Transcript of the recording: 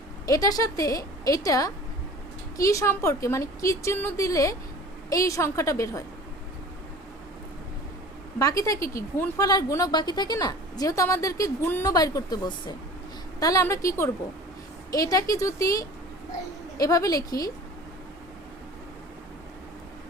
এটার সাথে এটা কি সম্পর্কে, মানে কি চিহ্ন দিলে এই সংখ্যাটা বের হয়? বাকি থাকে কি? গুণফল আর গুণক বাকি থাকে না? যেহেতু আমাদেরকে গুণ্য বাইর করতে বলছে, তাহলে আমরা কি করব? এটাকে যদি এভাবে লিখি।